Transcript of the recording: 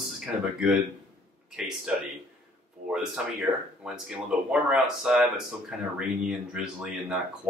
This is kind of a good case study for this time of year when it's getting a little bit warmer outside, but still kind of rainy and drizzly and not